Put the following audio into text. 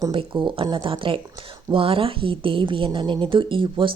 ಬೇಕು ಅನ್ನೋದಾದರೆ ವಾರಾಹಿ ದೇವಿಯನ್ನು ನೆನೆದು ಈ ವಸ್ತು.